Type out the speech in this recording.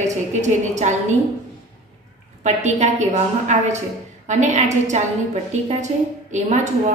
છે કે જેને ચાલની પટ્ટિકા કહેવામાં આવે છે. અને આ જે ચાલની પટ્ટિકા છે એમાં જોવા